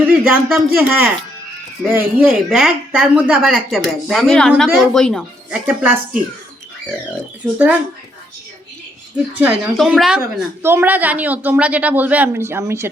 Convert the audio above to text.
যদি জানতাম যে হ্যাঁ ইয়ে ব্যাগ, তার মধ্যে আবার একটা ব্যাগ, আমি রান্না করবোই না। একটা প্লাস্টিক, সুতরাং কিচ্ছু হয় না, আমি তোমরা কিচ্ছু হবে না। তোমরা জানিও, তোমরা যেটা বলবে আমি সেটা।